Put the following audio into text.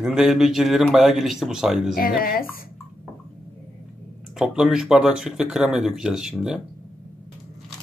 Senin de el becerilerin bayağı gelişti bu sayede Zeynep. Evet. Toplam 3 bardak süt ve kremayı dökeceğiz şimdi.